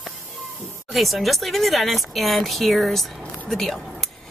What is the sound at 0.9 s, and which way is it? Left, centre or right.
A woman's voice, centre.